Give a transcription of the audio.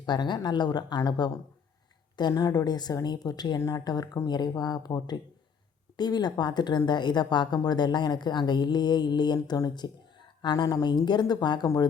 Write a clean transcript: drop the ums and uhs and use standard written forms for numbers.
பாருங்கள், நல்ல ஒரு அனுபவம். தென்னாடுடைய சிவனையை போற்றி, எந்நாட்டவர்க்கும் இறைவா போற்றி. டிவியில் பார்த்துட்டு இருந்த இதை பார்க்கும்பொழுதெல்லாம் எனக்கு அங்கே இல்லையே இல்லையேன்னு தோணுச்சு. ஆனால் நம்ம இங்கேருந்து பார்க்கும்பொழுது.